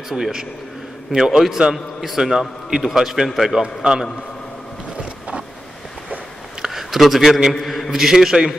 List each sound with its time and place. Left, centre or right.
0.1 s a man's voice: centre
3.6 s a man's voice: right
6.6 s a sound: centre
7.6 s a man's voice: centre